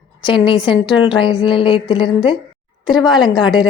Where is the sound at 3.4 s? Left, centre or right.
Centre.